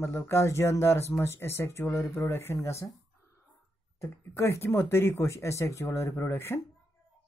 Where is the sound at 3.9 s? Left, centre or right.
Left.